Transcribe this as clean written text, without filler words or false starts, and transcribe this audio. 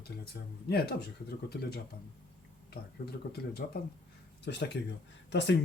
Tyle co ja mówię. Nie, dobrze, Hydrocotyle Japan. Tak, Hydrocotyle Japan. Coś takiego. Ta z tymi